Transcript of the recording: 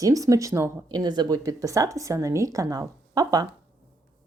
Всім смачного і не забудь підписатися на мій канал. Па-па!